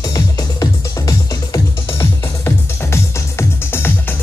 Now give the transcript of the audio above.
(no speech)